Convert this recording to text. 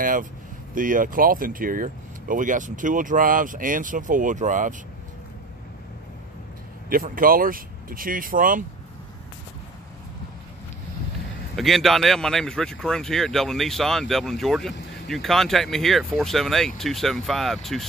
Have the cloth interior, but we got some two-wheel drives and some four-wheel drives. Different colors to choose from. Again, Donnell, my name is Richard Crooms here at Dublin Nissan, Dublin, Georgia. You can contact me here at 478-275-26.